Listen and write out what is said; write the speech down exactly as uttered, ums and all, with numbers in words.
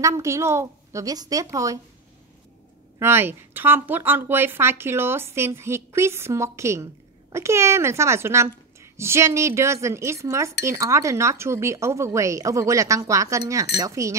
năm ki lô. Rồi viết tiếp thôi. Rồi, Tom put on weight five kilos since he quit smoking. Ok, mình sang bài số năm. Jenny doesn't eat much in order not to be overweight. Overweight là tăng quá cân nha, béo phì nha.